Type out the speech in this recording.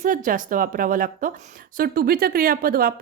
जास्त वापरावं लागतं. सो टू बीचं क्रियापद.